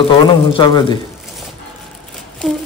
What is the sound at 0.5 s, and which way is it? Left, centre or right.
Speech, centre.